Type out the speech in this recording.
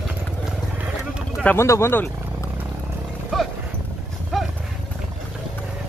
Sir ಮುಂದೆ ಮುಂದೆ ಹೋಗ್ಲಿ.